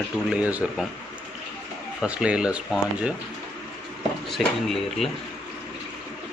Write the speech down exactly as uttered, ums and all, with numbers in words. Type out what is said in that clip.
Two layers இருக்கும். First லேயரில் sponge, second லேயரில்.